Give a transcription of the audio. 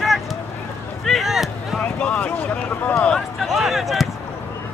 Come on, step to the ball.